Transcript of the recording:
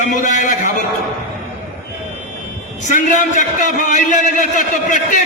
समुदायाला घाबरतो. संग्राम जगताप हा अहिल्यानगरचा, तो प्रत्येक.